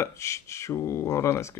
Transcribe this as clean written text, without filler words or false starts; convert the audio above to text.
Hold on, let's